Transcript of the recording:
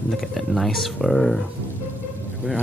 Look at that nice fur. Where are